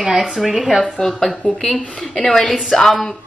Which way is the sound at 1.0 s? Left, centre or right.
Centre.